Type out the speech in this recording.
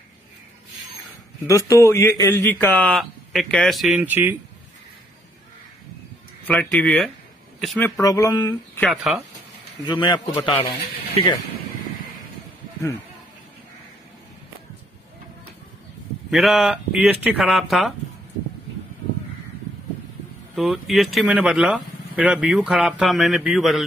दोस्तों ये LG का 21 इंची फ्लैट टीवी है। इसमें प्रॉब्लम क्या था जो मैं आपको बता रहा हूं, ठीक है। मेरा EST खराब था तो EST मैंने बदला। मेरा BU खराब था, मैंने BU बदल।